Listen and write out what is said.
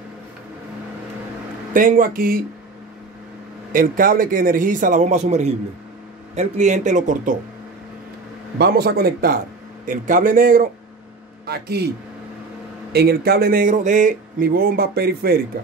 Tengo aquí el cable que energiza la bomba sumergible. El cliente lo cortó. Vamos a conectar el cable negro aquí, en el cable negro de mi bomba periférica.